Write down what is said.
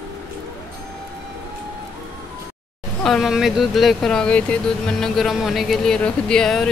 और मम्मी दूध लेकर आ गई थी, दूध मैंने गर्म होने के लिए रख दिया है। और